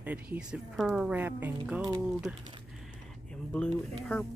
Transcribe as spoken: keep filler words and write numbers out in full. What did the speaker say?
Adhesive pearl wrap in gold and blue and purple.